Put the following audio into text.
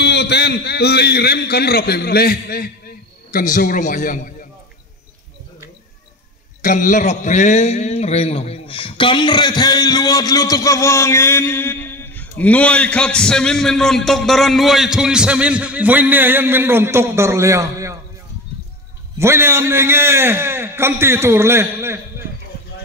Ten lei rem kan rap em le kan Zoramah hian kan la rap reng reng lo. Kan rethei luat lutuk avangin nuai khat semin min rawn tawk dar a, nuai thum semin vawinia hian min rawn tawk dar leh a. Vawinia an enge kan tih tur le?